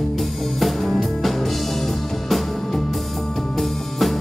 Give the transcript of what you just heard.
(no speech)